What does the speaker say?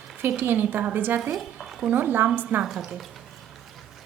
ফেটিয়ে নিতে হবে যাতে কোনো লাম্পস না থাকে।